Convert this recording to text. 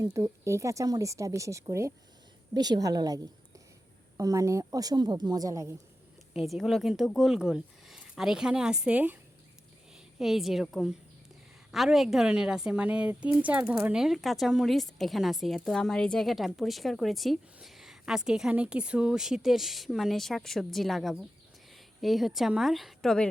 কিন্তু এই কাঁচামরিচটা বিশেষ করে বেশি ভালো লাগে, মানে অসম্ভব মজা লাগে। এই যেগুলো কিন্তু গোল গোল। আর এখানে আছে এই যেরকম আরও এক ধরনের আছে, মানে 3-4 ধরনের কাঁচামরিচ এখানে আছে। তো আমার এই জায়গাটা আমি পরিষ্কার করেছি। আজকে এখানে কিছু শীতের মানে শাকসবজি লাগাবো। এই হচ্ছে আমার টবের।